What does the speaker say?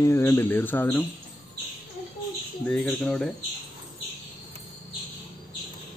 കണ്ടില്ലേ ഒരു സാധനം ഇതേ കിടക്കണ അവിടെ.